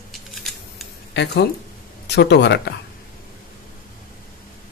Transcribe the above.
এখন ছোট ভাড়াটা।